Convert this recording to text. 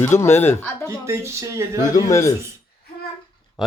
Duydun mu Elif? Git de iki şey getir. Duydun mu Elif? Tamam.